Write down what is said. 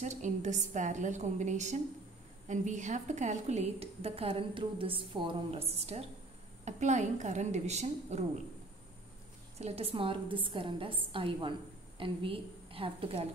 In this parallel combination, and we have to calculate the current through this 4 ohm resistor applying current division rule. So let us mark this current as I1 and we have to calculate.